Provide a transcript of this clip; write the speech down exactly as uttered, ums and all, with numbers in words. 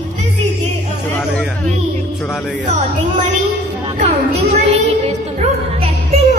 Busy day चुरा ले गया, चुरा ले गया। Sorting money, counting money, protecting.